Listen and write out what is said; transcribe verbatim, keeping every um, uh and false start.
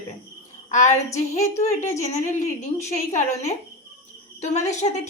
আর যেহেতু এটা general reading, সেই কারণে তোমাদের সাথে।